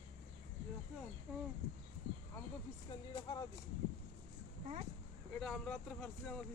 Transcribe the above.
আমাকে ফিসকান দিয়ে এটা ফাড়া দিছি। হ্যাঁ, এটা আমরা রাত্রে ফারছি, আমার।